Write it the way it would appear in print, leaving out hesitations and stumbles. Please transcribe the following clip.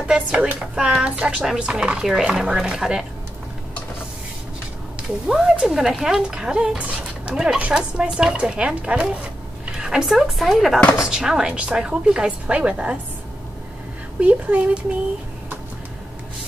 This really fast. Actually, I'm just going to adhere it and then we're going to cut it. What? I'm going to hand cut it? I'm going to trust myself to hand cut it? I'm so excited about this challenge, so I hope you guys play with us. Will you play with me?